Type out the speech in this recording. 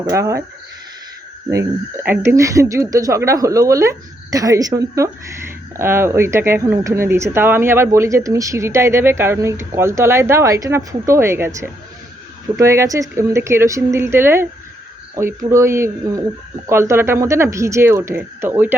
ঝগড়া হয়। একদিন যুদ্ধ ঝগড়া হলো বলে তাই জন্য ওইটাকে এখন উঠোনে দিয়েছে। তাও আমি আবার বলি যে তুমি সিঁড়িটায় দেবে, কারণ একটু কলতলায় দাও, আর এটা না ফুটো হয়ে গেছে, ফুটো হয়ে গেছে, এর মধ্যে কেরোসিন দিলে ওই পুরো ওই কলতলাটার মধ্যে না ভিজে ওঠে, তো ওইটা।